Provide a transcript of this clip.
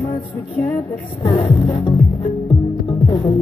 Much we can't explain.